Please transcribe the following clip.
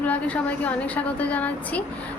ব্লগে সবাইকে অনেক স্বাগত জানাচ্ছি।